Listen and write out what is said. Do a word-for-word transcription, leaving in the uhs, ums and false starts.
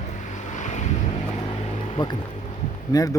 Bakın nerede